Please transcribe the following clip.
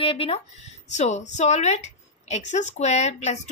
2ab now. So solve it. X square plus